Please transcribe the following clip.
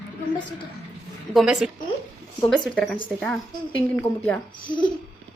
ಗೊಂಬೆ ಸ್ವೀಟ್. ಗೊಂಬೆ ಸ್ವೀಟ್, ಗೊಂಬೆ ಸ್ವೀಟ್ ಥರ ಕಾಣಿಸ್ತೈತಾ? ತಿನ್ಕೊಂಬಿಟ್ಯಾ?